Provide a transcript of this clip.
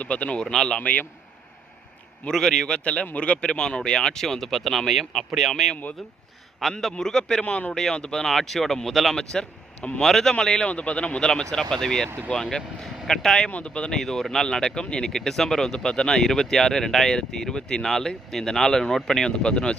பார்த்தீங்கன்னா ஒரு நாள் அமையும். முருகர் யுகத்தில் முருகப்பெருமானுடைய ஆட்சி வந்து பார்த்தீங்கன்னா அமையும். அப்படி அமையும் போது அந்த முருகப்பெருமானுடைய வந்து பார்த்தீங்கன்னா ஆட்சியோட முதலமைச்சர் மருதமலையில் வந்து பார்த்தீங்கன்னா முதலமைச்சராக பதவி ஏற்றுக்குவாங்க. கட்டாயம் வந்து பார்த்தீங்கன்னா இது ஒரு நாள் நடக்கும். எனக்கு டிசம்பர் வந்து பார்த்தீங்கன்னா 26, 2024 இந்த நாளை நோட் பண்ணி வந்து பார்த்தீங்கன்னா.